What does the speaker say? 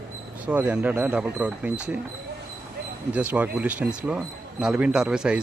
So అది Endada double road నుంచి just walkable డిస్టెన్స్లో 40 x 60 size.